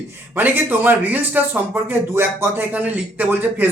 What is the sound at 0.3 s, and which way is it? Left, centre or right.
Speech, right.